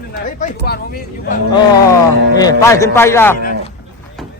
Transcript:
อ๋อ นี่ ไปขึ้นไปอีกแล้ว